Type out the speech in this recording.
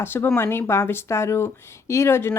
అశుభమని భావిస్తారు. ఈ రోజున.